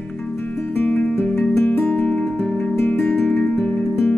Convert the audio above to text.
(no speech)